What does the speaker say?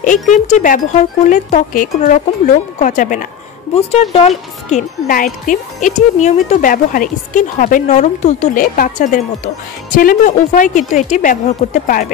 এই ক্রিমটি ব্যবহার করলে ত্বকে কোনো রকম লোম গজাবে না। Booster doll skin night cream, এটি নিয়মিত ব্যবহারে স্কিন হবে নরম তুলতুলে বাচ্চাদের মতো। ছেলে মেয়ে উভয় কিন্তু এটি ব্যবহার করতে পারবে।